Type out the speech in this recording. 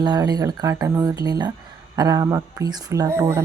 ದಲ್ಲಾಳಿಗಳ ಕಾಟನೂ ಇರಲಿಲ್ಲ. ಆರಾಮಾಗಿ ಪೀಸ್ಫುಲ್ಲಾಗಿ ರೋಡಲ್ಲಿ.